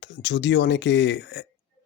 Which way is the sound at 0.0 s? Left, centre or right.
Left.